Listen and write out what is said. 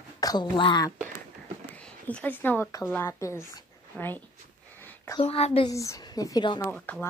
Collab. You guys know what collab is, right? Collab is, if you don't know what collab